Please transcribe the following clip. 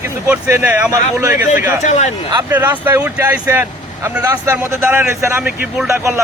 কিছু করছি না, আমার ভুল হয়ে গেছে। আপনি রাস্তায় উঠে আইছেন, আপনি রাস্তার মধ্যে দাঁড়ায় রয়েছেন, আমি কি ভুলটা করলাম?